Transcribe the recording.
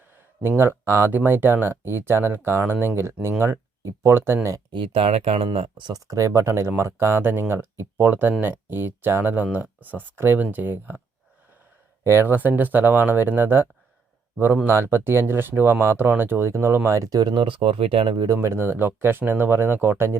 നിങ്ങൾ ആദ്യമായിട്ടാണ് ഈ ചാനൽ കാണുന്നെങ്കിൽ നിങ്ങൾ ഇപ്പോൾ തന്നെ ഈ താഴെ കാണുന്ന സബ്സ്ക്രൈബ് ബട്ടണിൽ മറക്കാതെ നിങ്ങൾ ഇപ്പോൾ തന്നെ ഈ ചാനലൊന്ന് സബ്സ്ക്രൈബും ചെയ്യുക. 7.5 സെൻറ്റ് സ്ഥലമാണ് വരുന്നത്. വെറും 45 ലക്ഷം രൂപ മാത്രമാണ് ചോദിക്കുന്നുള്ളൂ. 1100 സ്ക്വയർ ഫീറ്റാണ് വീടും വരുന്നത്. ലൊക്കേഷൻ എന്ന് പറയുന്നത് കോട്ടയം.